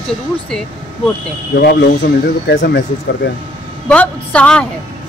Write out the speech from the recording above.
जरूर से वोट दें। जब आप लोगों से मिलते हैं तो कैसा महसूस करते हैं? बहुत उत्साह है।